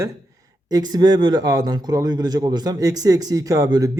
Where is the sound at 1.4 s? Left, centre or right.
Right.